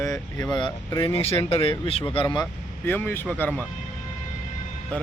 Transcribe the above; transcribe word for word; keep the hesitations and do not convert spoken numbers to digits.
हे बघा, training centre आहे विश्वकर्मा, पी एम विश्वकर्मा. तर.